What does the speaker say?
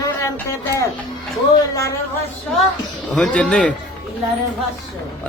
তে দেন, ও ইলারে 500। শুনছেন নি? ইলারে 500।